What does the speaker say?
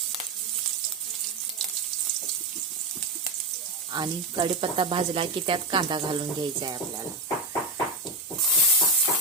आणि कढीपत्ता भाजला की त्यात कांदा घालून घ्यायचा आहे आपल्याला.